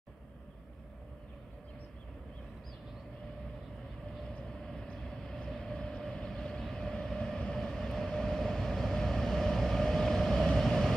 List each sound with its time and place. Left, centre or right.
4.3 s vehicle: left
4.9 s train: centre
7.5 s vehicle: centre